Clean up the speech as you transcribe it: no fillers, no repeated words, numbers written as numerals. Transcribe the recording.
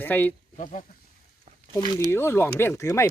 ใส่ ผมดีโอ้หลวงเพียงถือไม้